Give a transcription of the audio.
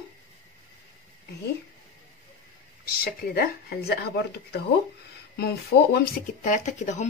اهي بالشكل ده. هلزقها برضو كده اهو من فوق، وامسك التلاتة كده اهو.